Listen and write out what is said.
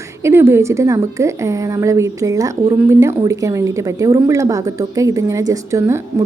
ഇത് ഉപയോഗിച്ചിട്ട് നമുക്ക് നമ്മളെ വീട്ടിലുള്ള ഉറുമ്പിനെ ഓടിക്കാൻ വേണ്ടിയിട്ട് പറ്റിയ ഉറുമ്പുള്ള ഭാഗത്തൊക്കെ ഇതിങ്ങനെ ജസ്റ്റ് ഒന്ന്